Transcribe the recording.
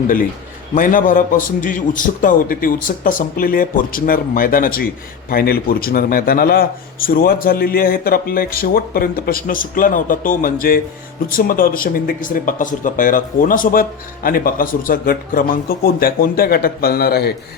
मंडळी, महिनाभरापासून जी जी उत्सुकता होती ती उत्सुकता संपलेली आहे. फॉर्च्युनर मैदानाची फायनल फॉर्च्युनर मैदानाला सुरुवात झालेली आहे. तर आपल्याला एक शेवटपर्यंत प्रश्न सुटला नव्हता, तो म्हणजे रुत्सम द्वादशम हिंद केसरी बकासूरचा पैरा कोणासोबत आणि बकासूरचा गट क्रमांक कोणत्या कोणत्या गटात पाळणार आहे.